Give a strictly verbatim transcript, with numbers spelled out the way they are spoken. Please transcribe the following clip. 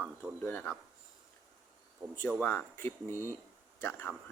ฝั่งธนด้วยนะครับ ผมเชื่อว่าคลิปนี้จะทำให้